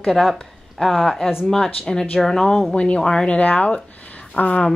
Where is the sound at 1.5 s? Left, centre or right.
Centre.